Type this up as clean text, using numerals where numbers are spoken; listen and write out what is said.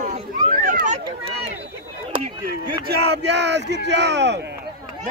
Good job, guys. Good job.